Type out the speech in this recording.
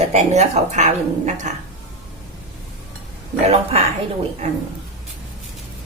แต่เนื้อขาวๆอย่างนี้นะคะ เดี๋ยวลองผ่าให้ดูอีกอัน